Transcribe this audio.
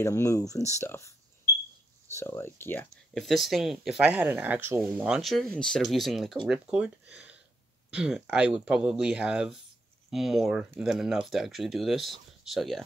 To move and stuff. So, like, yeah. If I had an actual launcher instead of using, like, a ripcord, I would probably have more than enough to actually do this. So, yeah.